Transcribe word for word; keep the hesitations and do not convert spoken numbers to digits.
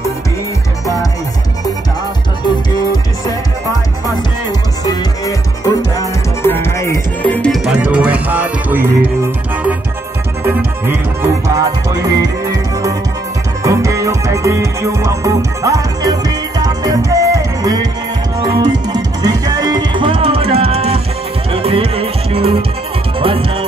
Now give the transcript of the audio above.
Fique em paz, nada do que eu disser vai fazer você voltar atrás. Mas o errado foi eu, e o culpado foi eu, porque eu perdi o amor da minha vida, meu Deus. Se quer ir embora, eu deixo, mas não.